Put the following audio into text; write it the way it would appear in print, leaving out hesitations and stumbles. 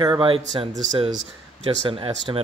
Terabytes, and this is just an estimate.